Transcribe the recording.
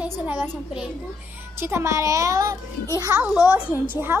Esse negocinho preto, tinta amarela e ralou, gente, ralou.